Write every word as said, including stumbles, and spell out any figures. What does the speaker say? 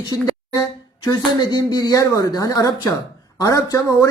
İçinde çözemediğim bir yer vardı. Hani Arapça. Arapça ama oraya